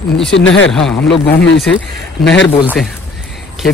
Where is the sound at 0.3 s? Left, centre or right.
Left.